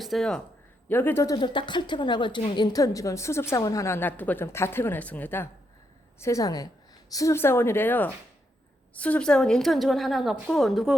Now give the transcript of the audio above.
있어요. 여기도 딱 칼퇴근하고 지금 인턴 지금 수습사원 하나 놔두고 좀 다 퇴근했습니다. 세상에. 수습사원이래요. 수습사원 인턴 직원 하나 넣고 누구.